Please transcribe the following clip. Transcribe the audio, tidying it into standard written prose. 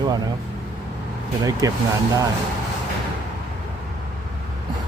รือเปล่านะครับ จะได้เก็บงานได้